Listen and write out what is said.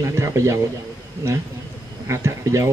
អត្ថប្រយោជន៍ណា អត្ថប្រយោជន៍។